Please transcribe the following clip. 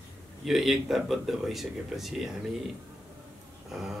यो एकताबद्ध भइसकेपछि हामी।